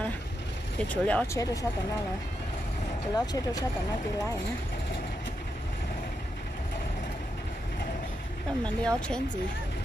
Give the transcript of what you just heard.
Thì chủ yếu chế được sao tao nó rồi, chủ yếu chế được sao tao nó thì lại nè. Mà đi áo chế gì?